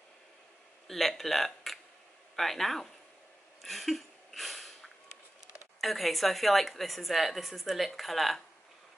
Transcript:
Lip look right now. Okay, so I feel like this is it. This is the lip colour.